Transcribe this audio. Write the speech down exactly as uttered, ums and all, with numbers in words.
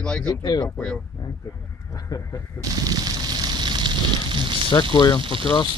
Laikam tur kaut ko jau. Sekojam pa krastu.